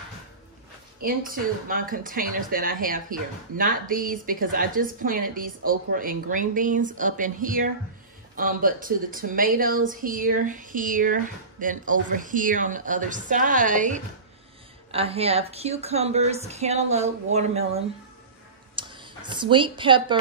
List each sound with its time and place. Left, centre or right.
1.0 s speech: right